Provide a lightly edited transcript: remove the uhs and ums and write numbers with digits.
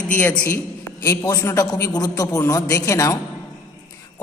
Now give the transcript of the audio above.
দিয়েছি, এই প্রশ্নটা খুবই গুরুত্বপূর্ণ, দেখে নাও।